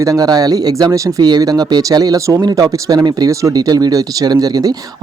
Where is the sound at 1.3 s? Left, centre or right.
Right.